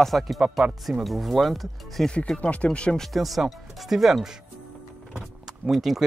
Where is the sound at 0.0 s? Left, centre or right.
Centre.